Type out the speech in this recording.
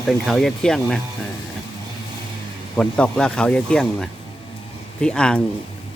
เป็นเขายายเที่ยงนะ ฝนตกแล้วเขายายเที่ยงนะ ที่อ่าง